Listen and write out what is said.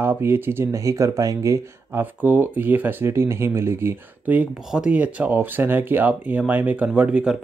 आप ये चीज़ें नहीं कर पाएंगे, आपको ये फैसिलिटी नहीं मिलेगी। तो एक बहुत ही अच्छा ऑप्शन है कि आप EMI में कन्वर्ट भी कर।